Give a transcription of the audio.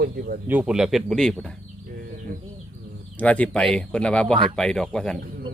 อยู่พุ่นแล้วเพชรบุรีพุ่นนะ ว่าที่ไปเพิ่นละว่าบ่ให้ไปดอกว่าซั่น